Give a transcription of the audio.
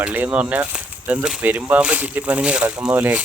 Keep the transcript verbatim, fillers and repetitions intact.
പള്ളി എന്ന് പറഞ്ഞാൽ ഇതെന്ത് പെരുമ്പാമ്പ് ചുറ്റിപ്പനഞ്ഞ് കിടക്കുന്ന പോലെയൊക്കെ.